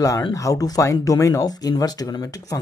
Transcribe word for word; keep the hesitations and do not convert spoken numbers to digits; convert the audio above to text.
Learn how to find domain of inverse trigonometric function.